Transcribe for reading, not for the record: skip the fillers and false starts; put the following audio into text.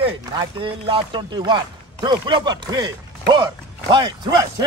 19 21 2 3 4 5 6.